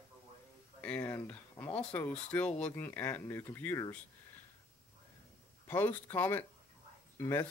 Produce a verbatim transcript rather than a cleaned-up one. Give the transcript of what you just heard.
And I'm also still looking at new computers. Post, comment, message.